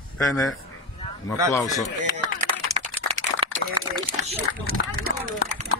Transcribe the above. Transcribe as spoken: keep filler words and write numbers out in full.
Bene, un applauso.